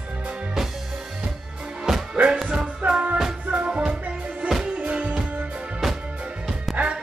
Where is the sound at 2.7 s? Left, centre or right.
Right.